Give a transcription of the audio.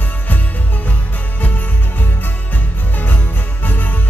(no speech)